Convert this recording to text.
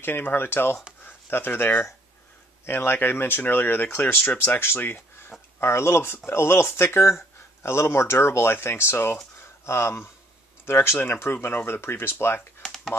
Can't even hardly tell that they're there. And like I mentioned earlier, the clear strips actually are a little thicker, a little more durable, I think. So they're actually an improvement over the previous black.